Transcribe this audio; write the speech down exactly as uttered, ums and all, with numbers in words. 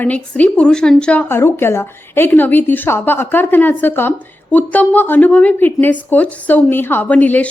अनेक स्त्री पुरुषांच्या आरोग्याला एक नवी दिशा व आकार देण्याचं काम उत्तम व अनुभवी फिटनेस कोच सौ नेहा व निलेश.